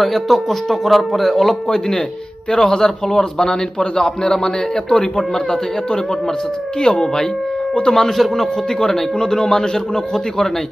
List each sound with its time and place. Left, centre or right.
0.0 s a man's voice: centre; by 4.9 s left
6.8 s speech: left
7.8 s a man's voice: centre
9.2 s a man's voice: left